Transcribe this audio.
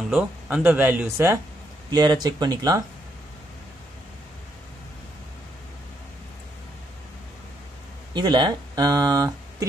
அந்த வேல்யூஸை கிளியராக செக் பண்ணிக்கலாம். இதில் 3.